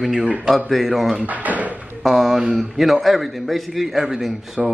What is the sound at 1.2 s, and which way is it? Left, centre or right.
Speech, right.